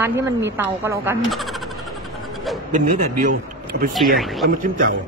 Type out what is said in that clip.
านที่มันมีเตาก็แล้วกัน เป็นเนื้อแดดเดียวเอาไป sear แล้วมาจิ้มแจ่ว